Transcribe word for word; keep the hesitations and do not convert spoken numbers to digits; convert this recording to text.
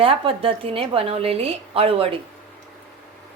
या पद्धतीने बनवलेली अळूवडी.